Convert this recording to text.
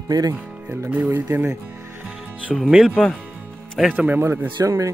Miren, el amigo ahí tiene su milpa. Esto me llamó la atención, miren.